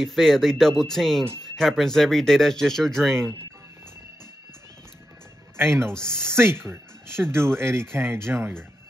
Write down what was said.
Fair, they double team. Happens every day, that's just your dream. Ain't no secret. Should do Eddie Kane Jr.